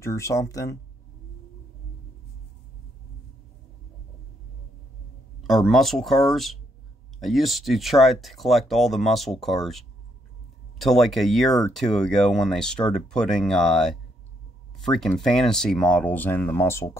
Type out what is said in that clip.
Or something. Or muscle cars. I used to try to collect all the muscle cars till like a year or two ago when they started putting freaking fantasy models in the muscle